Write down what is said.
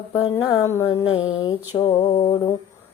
નામ નહીં છોડું.